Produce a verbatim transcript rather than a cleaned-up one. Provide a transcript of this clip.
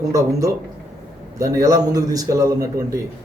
ఉందో దాన్ని ఎలా ముందుకు తీసుకెళ్లాలన్నటువంటి.